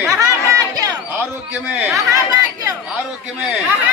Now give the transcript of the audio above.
ఆరోగ్యమే ఆరోగ్యమే.